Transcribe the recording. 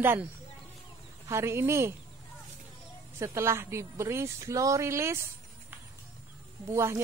Dan hari ini setelah diberi slow release, buahnya.